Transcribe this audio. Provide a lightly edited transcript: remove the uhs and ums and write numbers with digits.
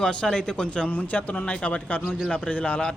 వర్షాలు అయితే కొంచెం ముంచెత్తనున్నాయి కాబట్టి కర్నూలు జిల్లా ప్రజలు అలర్ట్.